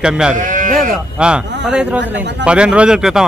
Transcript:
అమ్మారు? లేదు, 15 రోజులైంది. 15 రోజుల క్రితం.